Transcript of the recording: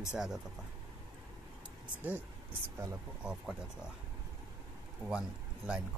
से आ जाता था, इसलिए इस वाला को ऑफ कर देता था वन लाइन को।